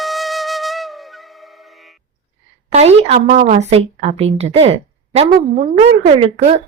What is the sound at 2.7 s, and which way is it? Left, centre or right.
A woman's voice, right.